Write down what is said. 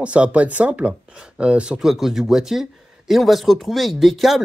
Ça va pas être simple, surtout à cause du boîtier. Et on va se retrouver avec des câbles.